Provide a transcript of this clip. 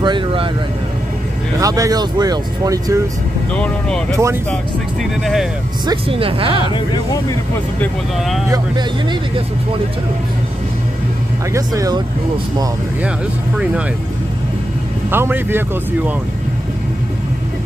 Ready to ride right now. Yeah, and how big are those wheels? 22s? No. That's 20s? Stock, 16 and a half. 16 and a half? They want me to put some big ones on. Yeah, man, you need to get some 22s. I guess they look a little small there. Yeah, this is pretty nice. How many vehicles do you own?